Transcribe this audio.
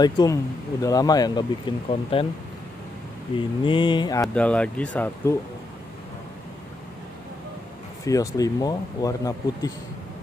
Assalamualaikum, udah lama ya nggak bikin konten. Ini ada lagi satu Vios Limo warna putih.